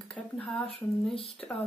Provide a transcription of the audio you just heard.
Gekreppten Haar schon nicht.